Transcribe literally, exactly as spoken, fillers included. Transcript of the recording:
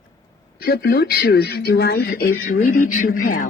The Bluetooth device is ready to pair.